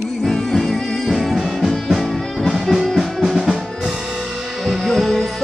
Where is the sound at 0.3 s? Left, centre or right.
Centre.